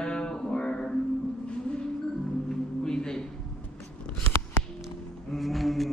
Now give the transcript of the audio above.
Or what do you think?